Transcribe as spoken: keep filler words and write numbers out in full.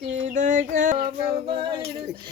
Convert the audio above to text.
কি দেখা।